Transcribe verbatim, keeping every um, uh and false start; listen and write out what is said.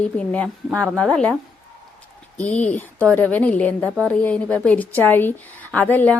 പിന്നെ മറന്നതല്ല, ഈ തൊരവനില്ലേ, എന്താ പറയുക അതിന്, പെരിച്ചാഴി, അതെല്ലാം.